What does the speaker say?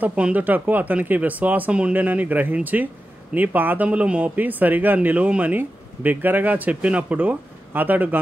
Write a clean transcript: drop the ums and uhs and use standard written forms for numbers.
పొందుటకు అతనికి విశ్వాసముండెనని గ్రహించి, నీ పాదములు మోపి సరిగా నిలువుమని బిగ్గరగా చెప్పినప్పుడు అతడు.